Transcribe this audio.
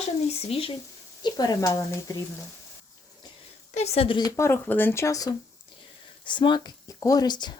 Свіжий і перемелений дрібно. Та й все, друзі, пару хвилин часу. Смак і користь.